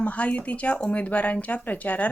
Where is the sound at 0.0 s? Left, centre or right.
Left.